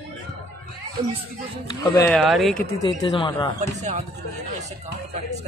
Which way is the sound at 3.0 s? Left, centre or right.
Centre.